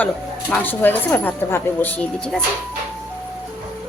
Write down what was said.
চলো মাংস হয়ে গেছে, এবার ভাতটা ভাপে বসিয়ে দিই, ঠিক আছে?